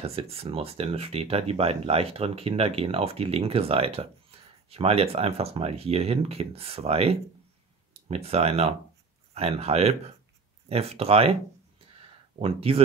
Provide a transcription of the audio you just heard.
Sitzen muss, denn es steht da, die beiden leichteren Kinder gehen auf die linke Seite. Ich male jetzt einfach mal hier hin, Kind 2 mit seiner 1,5 F3 und diese